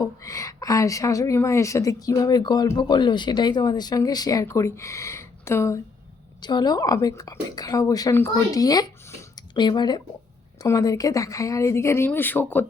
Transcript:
আর শাশুড়ি মায়ের সাথে কীভাবে গল্প করলো সেটাই তোমাদের সঙ্গে শেয়ার করি। তো চলো অপেক্ষার অবসান ঘটিয়ে এবারে তোমাদেরকে দেখাই। আর এদিকে রিমি শো করতে।